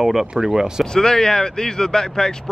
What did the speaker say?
Hold up pretty well. So there you have it. These are the Backpack